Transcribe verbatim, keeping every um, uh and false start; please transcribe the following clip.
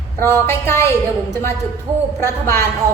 รอใกล้ๆ เดี๋ยวผมจะมาจุดธูปรัฐบาลอ.